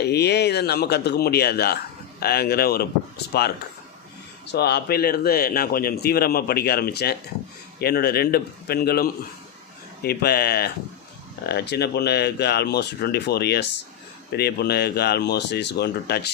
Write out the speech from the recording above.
ஏன் இதை நம்ம கற்றுக்க முடியாதாங்கிற ஒரு ஸ்பார்க். ஸோ அப்போயிலேருந்து நான் கொஞ்சம் தீவிரமாக படிக்க ஆரம்பித்தேன். என்னோடய ரெண்டு பெண்களும் இப்போ சின்ன பொண்ணுக்கு ஆல்மோஸ்ட் 24 இயர்ஸ், பெரிய பொண்ணுக்கு almost is going to touch.